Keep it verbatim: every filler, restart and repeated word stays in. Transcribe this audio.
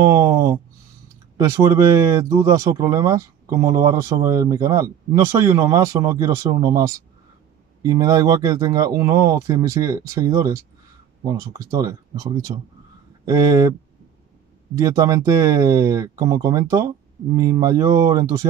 Resuelve dudas o problemas como lo va a resolver mi canal. No soy uno más o no quiero ser uno más. Y me da igual que tenga uno o cien mil seguidores. Bueno, suscriptores, mejor dicho. Eh, directamente, como comento, mi mayor entusiasmo.